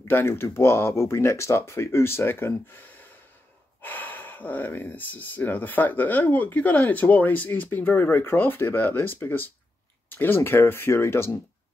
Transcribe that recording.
Daniel Dubois will be next up for Usyk, and I mean, this is, you know, the fact that, oh, well, you've got to hand it to Warren. He's been very, very crafty about this because he doesn't care if Fury doesn't